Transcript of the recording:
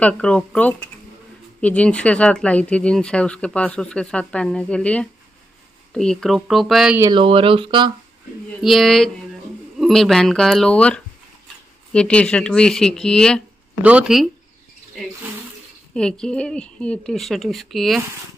का crop top, ये jeans के साथ लाई थी, जीन्स है उसके पास, उसके साथ पहनने के लिए। तो ये क्रॉप टॉप है, ये लोअर है उसका, ये मेरी बहन का है लोअर। ये टी शर्ट भी इसी की है, दो थी, एक ये टी शर्ट इसकी है।